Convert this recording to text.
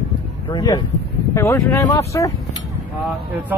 Green Bay. Hey, what was your name, officer? It's